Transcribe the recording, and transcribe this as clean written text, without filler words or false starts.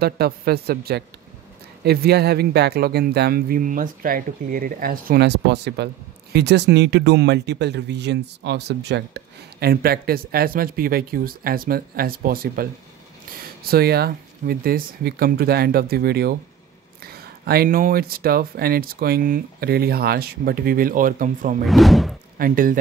The toughest subject. If we are having backlog in them, we must try to clear it as soon as possible. We just need to do multiple revisions of subject and practice as much PYQs as much as possible. So yeah, with this we come to the end of the video. I know it's tough and it's going really harsh, but we will overcome from it. Until then.